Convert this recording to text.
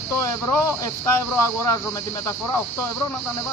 8 ευρώ, 7 ευρώ αγοράζω με τη μεταφορά, 8 ευρώ να τα ανεβάσω.